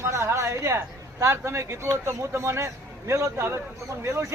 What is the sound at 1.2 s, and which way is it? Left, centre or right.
A man's voice, right.